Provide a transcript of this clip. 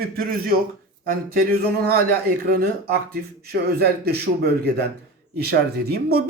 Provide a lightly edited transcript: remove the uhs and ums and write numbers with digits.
Bir pürüz yok. Yani televizyonun hala ekranı aktif. Şu özellikle şu bölgeden işaret edeyim. Bu